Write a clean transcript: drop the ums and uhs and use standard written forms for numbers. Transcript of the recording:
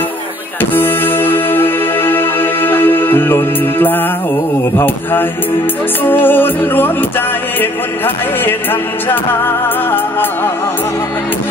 ล้นเกล้าเผ่าไทยศูนย์รวมใจคนไทยทั้งชาติ